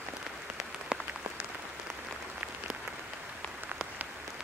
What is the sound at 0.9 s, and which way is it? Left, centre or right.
Applause, centre.